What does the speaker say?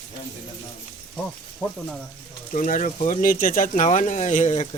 हो, फोड तो नारळ. तो नारळ फोडणी त्याच्याच नावानं हे.